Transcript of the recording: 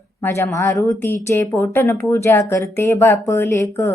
माझ्या मारुतीचे पोटन पूजा करते बाप लेक.